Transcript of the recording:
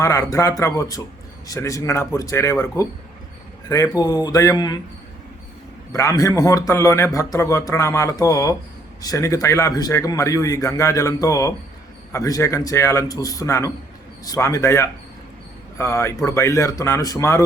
అర్ధరాత్రి అవ్వచ్చు శని శింగణాపూర్ చేరే వరకు. రేపు ఉదయం బ్రాహ్మీ ముహూర్తంలోనే భక్తుల గోత్రనామాలతో శనికి తైలాభిషేకం మరియు ఈ గంగాజలంతో అభిషేకం చేయాలని చూస్తున్నాను. స్వామి దయ. ఇప్పుడు బయలుదేరుతున్నాను. సుమారు